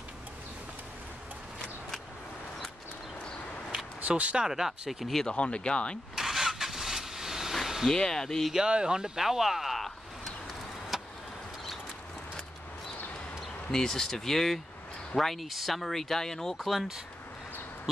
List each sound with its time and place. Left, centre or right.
4.2 s speech: right
4.5 s speech: centre
5.3 s speech: left
6.1 s vehicle: centre
7.9 s speech: centre
8.5 s speech: right
9.2 s speech: centre
9.8 s a sound: centre
10.9 s vehicle: centre
13.7 s speech: centre